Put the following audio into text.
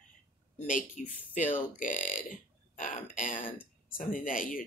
make you feel good, and something that you're